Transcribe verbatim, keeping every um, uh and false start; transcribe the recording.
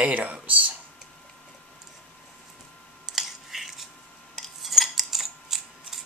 Potatoes.